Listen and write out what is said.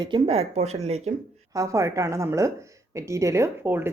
Back പോർഷനിലേക്കും ഹാഫായിട്ടാണ് നമ്മൾ material fold.